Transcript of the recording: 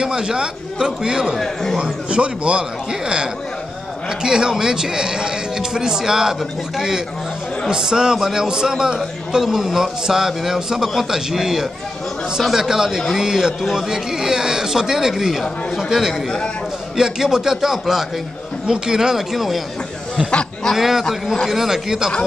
Já tranquilo, pô, show de bola. Aqui realmente é diferenciado, porque o samba, né? O samba, todo mundo sabe, né? O samba contagia, o samba é aquela alegria toda, e aqui só tem alegria, só tem alegria. E aqui eu botei até uma placa, hein? Muquirana aqui não entra. Não entra, que muquirana aqui tá fora.